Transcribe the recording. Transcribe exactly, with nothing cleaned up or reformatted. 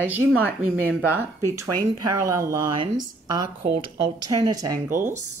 As you might remember, between parallel lines are called alternate angles.